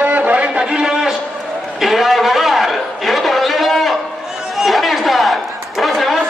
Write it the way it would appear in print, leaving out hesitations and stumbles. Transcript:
40 kilos y a volar. Y otro relevo. Y ahí están. Goazen.